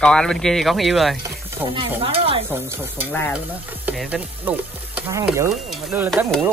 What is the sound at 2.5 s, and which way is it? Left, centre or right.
Speech, centre.